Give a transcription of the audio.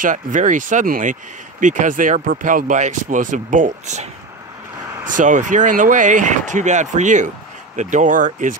Shut very suddenly because they are propelled by explosive bolts. So if you're in the way, too bad for you. The door is